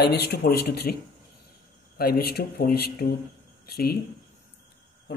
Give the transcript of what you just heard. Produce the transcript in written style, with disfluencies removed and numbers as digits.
5:4:3, 5:4:3।